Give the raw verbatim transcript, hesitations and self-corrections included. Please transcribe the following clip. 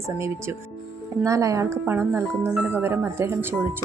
സമീപിച്ചു. എന്നാൽ അയാൾക്ക് പണം നൽകുന്നതിനു പകരം അദ്ദേഹം ചോദിച്ചു.